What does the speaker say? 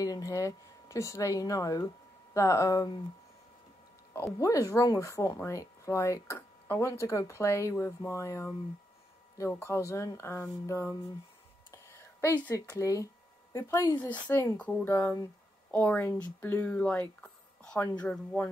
Aiden here, just to let you know that, what is wrong with Fortnite? Like, I went to go play with my, little cousin, and, basically, we played this thing called, Orange, Blue, like, 100,